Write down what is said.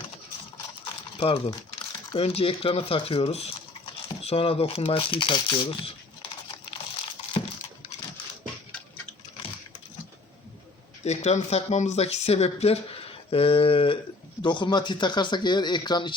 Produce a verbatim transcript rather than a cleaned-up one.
Pardon. Önce ekranı takıyoruz. Sonra dokunmatiği takıyoruz. Ekranı takmamızdaki sebepler, e, dokunmatiği takarsak eğer ekran